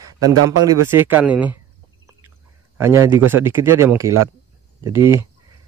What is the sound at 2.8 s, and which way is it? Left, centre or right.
Speech, centre.